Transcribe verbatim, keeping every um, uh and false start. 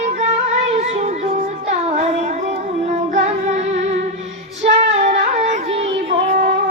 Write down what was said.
গায় শুধু তার গুণগান সারা জীবন।